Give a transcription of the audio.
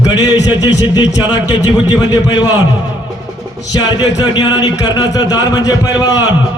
गणेशाची सिद्धी, चाणक्याची बुद्धी म्हणजे पैलवान. शारदेचं ज्ञान आणि कर्णाचं दान म्हणजे पैलवान.